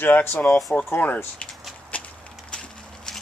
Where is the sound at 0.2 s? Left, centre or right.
Left.